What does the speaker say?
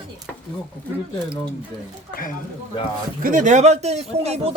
이거 국 끓일 때 넣으면 돼. 야, 근데 내가 봤을 때는 송이보다.